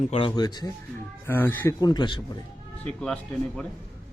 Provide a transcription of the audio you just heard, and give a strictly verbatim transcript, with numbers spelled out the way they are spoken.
করা হয়েছে, আহ, সে কোন ক্লাসে পড়ে? সে ক্লাস টেনে পড়ে।